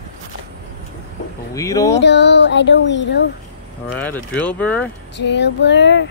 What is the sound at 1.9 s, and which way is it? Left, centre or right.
Child singing, left.